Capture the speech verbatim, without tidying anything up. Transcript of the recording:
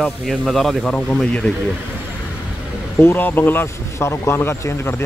आप ये नज़ारा दिखा रहा हूँ मैं, ये देखिए पूरा बंगला शाहरुख खान का चेंज कर दिया।